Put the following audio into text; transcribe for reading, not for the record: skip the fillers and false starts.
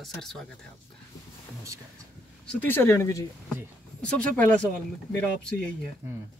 Sir स्वागत है आपका। नमस्कार। सतीश हरियाणवी जी, जी। सबसे पहला सवाल मेरा आपसे यही है।